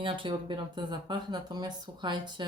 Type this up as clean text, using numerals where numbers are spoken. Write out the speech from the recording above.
Inaczej odbieram ten zapach, natomiast słuchajcie,